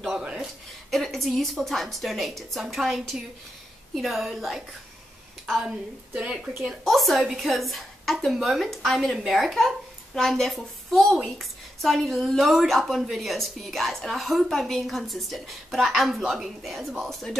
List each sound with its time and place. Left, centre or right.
0.1 s a sound: centre
0.8 s a woman's voice: centre
6.1 s speech: centre
6.8 s a woman's voice: centre